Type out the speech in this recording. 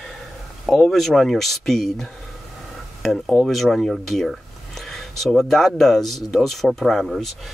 Always run your speed and always run your gear. So what that does, those four parameters,